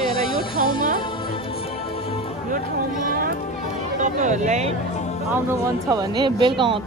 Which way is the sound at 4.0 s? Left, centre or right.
Right.